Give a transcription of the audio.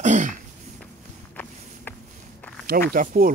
Ɛ wi̱c a kuɔl.